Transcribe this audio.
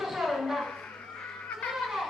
Sunda.